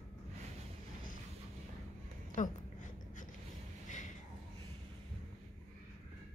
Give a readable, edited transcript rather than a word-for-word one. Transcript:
Oh.